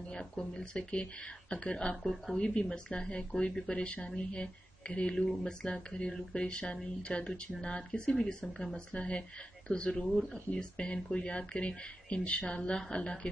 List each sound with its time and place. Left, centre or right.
0.1 s speech: left